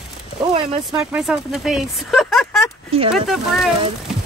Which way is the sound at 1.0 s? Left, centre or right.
Centre.